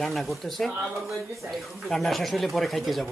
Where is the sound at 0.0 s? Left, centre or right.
Centre.